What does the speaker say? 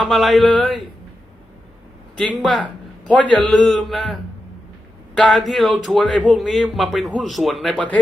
ำอะไรเลย จริงป่ะเพราะอย่าลืมนะ การที่เราชวนไอ้พวกนี้มาเป็นหุ้นส่วนในประเท